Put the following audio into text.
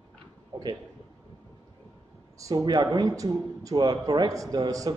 Okay. So we are going to correct the